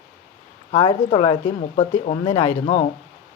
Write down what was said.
1931-നായിരുന്നു.